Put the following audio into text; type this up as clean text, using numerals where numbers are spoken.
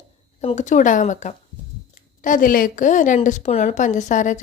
നമുക്ക് ചൂടാകാൻ വെക്കാം. അതിലേക്ക് 2 സ്പൂണോളം പഞ്ചസാര.